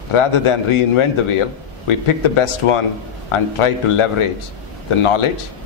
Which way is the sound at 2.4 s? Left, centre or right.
Left.